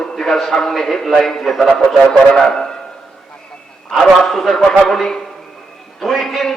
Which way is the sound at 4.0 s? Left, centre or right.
Centre.